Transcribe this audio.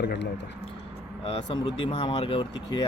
घडला होता? समृद्धी महामार्गावरती खिळे.